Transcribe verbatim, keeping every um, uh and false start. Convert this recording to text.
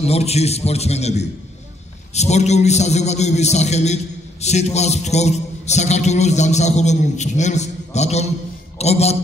ნორჩი სპორტსმენები. სპორტული საზოგადოების სახელით სიტყვას ვთხოვთ საქართველოს დამსახურებულ მწვრთნელს ბატონ კობა.